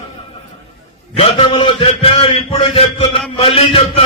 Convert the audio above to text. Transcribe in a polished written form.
గతంలో చెప్పాం, ఇప్పుడు చెప్తున్నాం, మళ్ళీ చెప్తాం.